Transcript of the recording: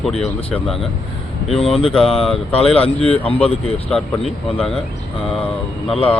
கொடியை வந்து சேர்ந்தாங்க. இவங்க வந்து காலையில் 5:50க்கு ஸ்டார்ட் பண்ணி வந்தாங்க. நல்லா.